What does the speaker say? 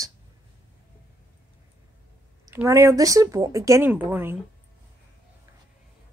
Mario, this is getting boring.